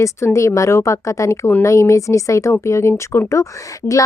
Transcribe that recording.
చేస్తుంది. మరోపక్క తనకి ఉన్న ఇమేజ్ని సైతం ఉపయోగించుకుంటూ.